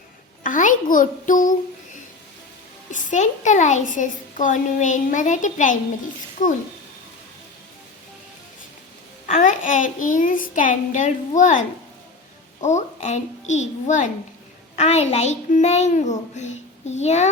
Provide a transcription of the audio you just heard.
I go to St. Aloysius Convent Marathi Primary School. I am in standard 1. ONE 1. I like mango.